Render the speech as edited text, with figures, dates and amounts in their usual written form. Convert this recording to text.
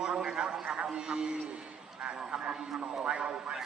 นะครับทำดี ทำดีต่อไป